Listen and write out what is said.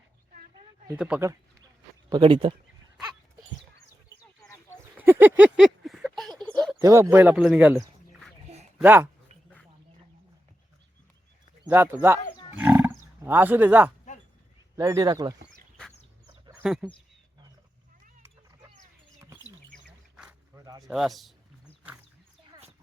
इथं पकड, पकड इथं. ते बघ, बैल आपलं निघालं. जा जा तो जा, असू दे, जा. लय राखलं. बस.